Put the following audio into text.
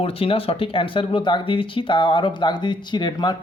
পড়ছি না, সঠিক অ্যান্সারগুলো দাগ দিয়ে দিচ্ছি, তা আরও দাগ দিয়ে দিচ্ছি, রেড মার্ক।